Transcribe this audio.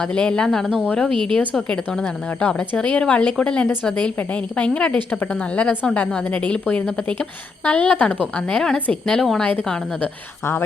അതിലെല്ലാം നടന്ന് ഓരോ വീഡിയോസും ഒക്കെ എടുത്തുകൊണ്ട് നടന്നു കേട്ടോ. അവിടെ ചെറിയൊരു വള്ളിക്കുടൽ എന്റെ ശ്രദ്ധയിൽപ്പെട്ട എനിക്ക് ഭയങ്കരമായിട്ട് ഇഷ്ടപ്പെട്ടു. നല്ല രസമുണ്ടായിരുന്നു. അതിനിടയിൽ പോയിരുന്നപ്പോഴത്തേക്കും നല്ല തണുപ്പും. അന്നേരമാണ് സിഗ്നൽ ഓണായത് കാണുന്നത്. ആ.